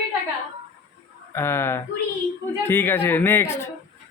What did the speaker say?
টাকা। হ্যাঁ, ঠিক আছে, নেক্সট।